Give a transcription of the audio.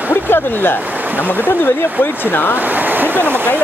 பிடிக்காதுன்னு இல்லை, நம்மக்கிட்ட இருந்து வெளியே போயிடுச்சுன்னா திரும்ப நம்ம கையில்.